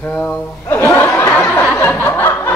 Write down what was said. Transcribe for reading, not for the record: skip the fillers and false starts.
Hotel.